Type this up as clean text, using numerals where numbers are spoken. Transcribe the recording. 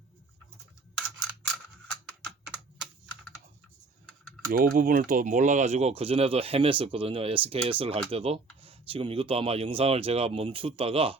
요 부분을 또 몰라가지고 그전에도 헤맸었거든요. SKS를 할 때도. 지금 이것도 아마 영상을 제가 멈추다가.